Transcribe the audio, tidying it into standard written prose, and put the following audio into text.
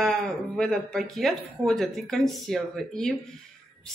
В этот пакет входят и консервы, и